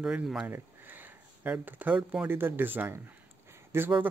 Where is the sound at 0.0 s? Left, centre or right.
Centre.